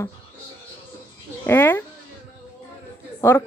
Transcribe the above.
ഏ?